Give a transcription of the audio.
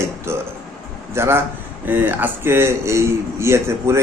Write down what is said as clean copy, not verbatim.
দায়িত্ব। যারা আজকে এই ইয়েতে পড়ে।